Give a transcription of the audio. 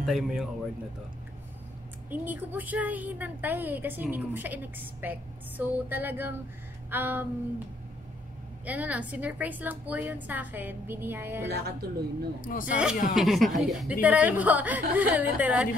Hinintay mo yung award na to? Hindi ko po siya hinantay eh, kasi hindi ko po siya in-expect. So talagang, ano lang, sinurprise lang po yun sa akin. Biniyaya lang. Wala ka tuloy, no? No, sayang. Sayang. Literal po. Literal.